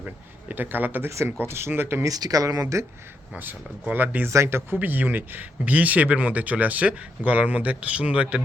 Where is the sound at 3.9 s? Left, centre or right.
Right.